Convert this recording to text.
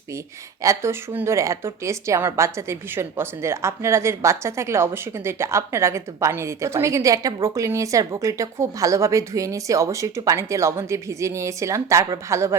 এত সুন্দর, এত টেস্টি, আমার বাচ্চাদের ভীষণ পছন্দের। আপনাদের বাচ্চা থাকলে অবশ্যই কিন্তু এটা আপনারা কিন্তু বানিয়ে দিতে পারেন। প্রথমে কিন্তু একটা ব্রোকলি নিয়েছি, আর ব্রোকলিটা খুব ভালোভাবে ধুয়ে নিয়েছি। অবশ্যই একটু পানিতে লবণ দিয়ে ভিজিয়ে নিয়েছিলাম। তারপর ভালোভাবে